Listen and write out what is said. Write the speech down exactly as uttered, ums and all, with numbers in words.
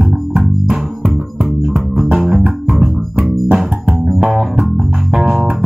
(no speech)